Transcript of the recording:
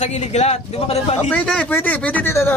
Sa gilid lahat. Di ba ka na Ah, pwede, pwede, pwede dito.